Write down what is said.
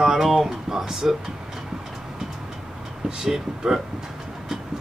サロンパス、シップ。